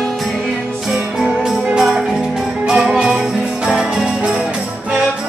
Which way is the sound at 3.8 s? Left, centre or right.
Centre.